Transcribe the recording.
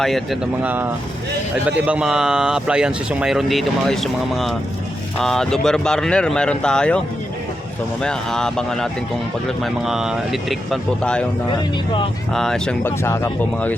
Appliance, ito mga iba't ibang mga appliances yung mayroon dito mga guys, yung mga double burner mayroon tayo. So mamaya aabangan natin kung paglos may mga electric fan po tayo na isang bagsakan po mga guys.